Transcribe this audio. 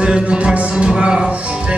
There's no price on.